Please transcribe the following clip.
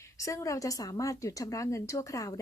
ซึ่งเราจะสามารถหยุดชำระเงินชั่วคราว